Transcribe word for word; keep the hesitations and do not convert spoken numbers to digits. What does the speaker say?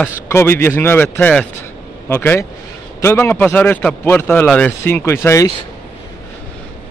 COVID diecinueve test, ¿ok? Entonces van a pasar esta puerta, la de cinco y seis.